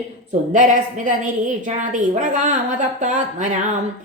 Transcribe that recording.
സുന്ദരസ്മിത നിരീക്ഷണ തീവ്രകാമതപ്താത്മനാം.